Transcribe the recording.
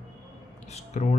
Scroll.